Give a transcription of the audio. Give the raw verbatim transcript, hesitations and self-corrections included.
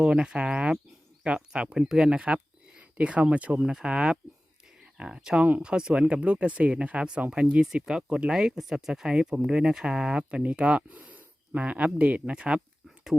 นะครับ ก็ฝากเพื่อนๆนะครับ ที่เข้ามาชมนะครับ ช่องเข้าสวนกับลูกเกษตรนะครับ สองพันยี่สิบ ก็กดไลค์กด Subscribe ให้ผมด้วยนะครับ วันนี้ก็ มาอัปเดตนะครับ